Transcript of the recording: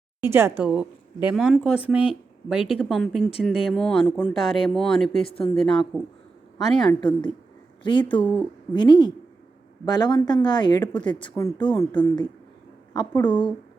ఎలీజాతో demon కోసమే బయటికి పంపించిందేమో అనుకుంటారేమో అనిపిస్తుంది నాకు అని అంటుంది. రీతు విని బలవంతంగా ఏడుపు తెచ్చుకుంటూ ఉంటుంది. అప్పుడు.